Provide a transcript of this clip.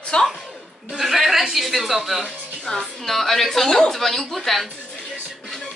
Co? Duże krętki świecowe. No, Aleksander dzwonił butem.